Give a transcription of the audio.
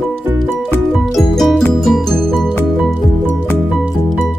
(no speech)